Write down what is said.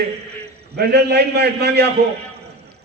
गंजज line मा आहेत, मांगे आखो।